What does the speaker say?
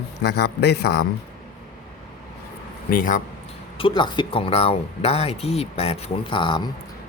นะครับได้ 3 นี่ครับ ชุดหลัก 10 ของเราได้ที่ 803